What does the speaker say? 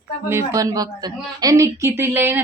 मी पण बघतो. ए निक्की, तिला.